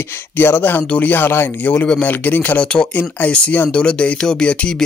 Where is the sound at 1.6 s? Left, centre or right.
Left.